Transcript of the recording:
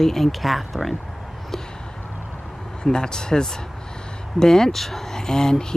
And Catherine. And that's his bench, and he